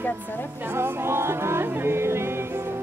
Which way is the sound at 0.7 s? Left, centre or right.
Right.